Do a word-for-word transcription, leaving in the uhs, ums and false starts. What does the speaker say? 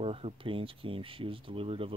her pains came, she was delivered of a.